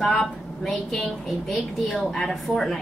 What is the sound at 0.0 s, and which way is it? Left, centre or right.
A woman's voice, centre.